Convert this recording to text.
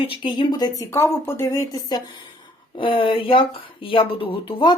Їм буде цікаво подивитися, як я буду готувати.